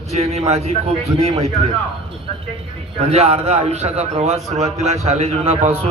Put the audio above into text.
आणि माझी खूप जुनी मैत्री आहे. म्हणजे अर्धा आयुष्याचा प्रवास सुरुवातीला शालेय जीवनापासून.